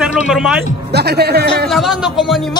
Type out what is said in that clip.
Hacerlo normal. Dale. Estoy clavando como animal.